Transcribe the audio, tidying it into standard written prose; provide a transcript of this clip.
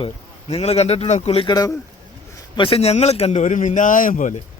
നിങ്ങൾ കണ്ടിട്ടുണ്ടോ കുളിക്കടവ്? പക്ഷെ ഞങ്ങൾ കണ്ടു ഒരു മിന്നായം പോലെ.